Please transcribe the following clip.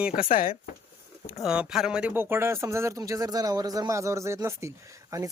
कसं आहे, फार्ममध्ये बोकड समजा जर तुमचे जर जनावर जर माझ्यावर जर येत नसतील आणि.